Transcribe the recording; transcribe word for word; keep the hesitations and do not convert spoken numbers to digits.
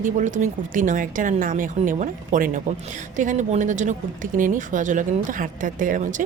দিদি বললো তুমি কুর্তি নাও একটা, আর না আমি এখন নেবো না, পরে নেবো। তো এখানে বোনেদের জন্য কুর্তি কিনে নিই, সোজা চলে কিন্তু হাঁটতে হাঁটতে গেলাম হচ্ছে।